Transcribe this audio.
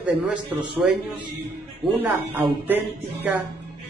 De nuestros sueños una auténtica.